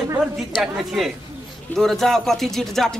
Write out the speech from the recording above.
बड़ जीत जाट में छियै। दूर जाओ, कथी जीट जाट।